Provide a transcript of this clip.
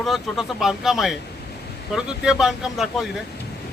छोटंसं बांधकाम आहे, परंतु ते बांधकाम दाखवा तिथे.